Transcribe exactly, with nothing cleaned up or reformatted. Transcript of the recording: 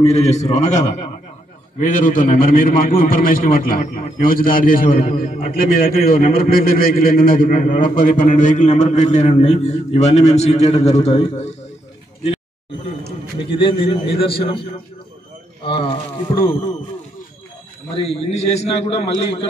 మీరే చేస్తారు, అవునా కదా? ఇవే జరుగుతున్నాయి. మరి మీరు మాకు ఇన్ఫర్మేషన్ ఇవ్వట్లా, మేము వచ్చి దాడి చేసే వరకు. అట్లే మీ దగ్గర నెంబర్ ప్లేట్ లేని వెహికల్ ఎన్ని ఉన్నాయి చూడండి, దాదాపు పది పన్నెండు vehicle number plate లేని ఉన్నాయి. ఇవన్నీ మేము సీజ్ చేయడం జరుగుతుంది. మీకు ఇదే నిదర్శనం. ఇప్పుడు మరి ఇన్ని చేసినా కూడా మళ్ళీ ఇక్కడ.